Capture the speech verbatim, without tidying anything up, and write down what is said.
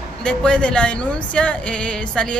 Después de la denuncia eh, salí.